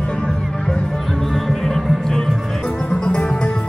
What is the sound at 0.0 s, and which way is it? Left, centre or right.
Music, centre.